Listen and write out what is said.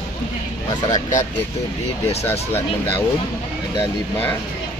Masyarakat yaitu di Desa Selat Mendaun ada 5.